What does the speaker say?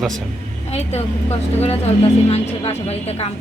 আছেন? এই তো খুব কষ্ট করে চলতেছি, মানুষের বাসা বাড়িতে কাম।